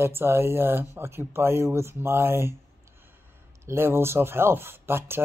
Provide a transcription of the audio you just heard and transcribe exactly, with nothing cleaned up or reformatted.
That I uh, occupy you with my levels of health. But uh,